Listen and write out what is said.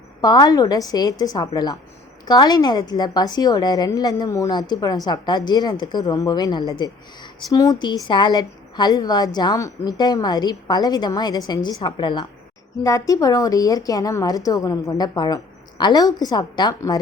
பாலோட சேர்த்து சாப்பிடலாம். காலை நேரத்தில் பசியோட 2லேருந்து 3 அத்திப்பழம் சாப்பிட்டா ஜீரணத்துக்கு ரொம்பவே நல்லது. Smoothie, salad, halwa, jam, மிட்டாய் மாதிரி பலவிதமாக இதை செஞ்சு சாப்பிடலாம். இந்த அத்திப்பழம் ஒரு இயற்கையான மருத்துவ குணம் கொண்ட பழம். அளவுக்கு சாப்பிட்டா.